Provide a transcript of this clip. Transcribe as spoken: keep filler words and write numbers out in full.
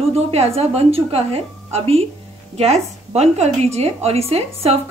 आलू दो प्याजा बन चुका है। अभी गैस बंद कर दीजिए और इसे सर्व।